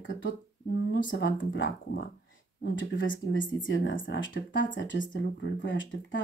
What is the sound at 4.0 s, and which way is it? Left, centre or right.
Speech, left.